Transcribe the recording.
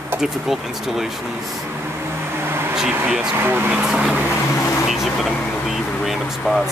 Difficult installations, GPS coordinates, music that I'm going to leave in random spots.